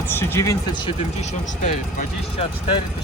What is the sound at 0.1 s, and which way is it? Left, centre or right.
Speech, centre.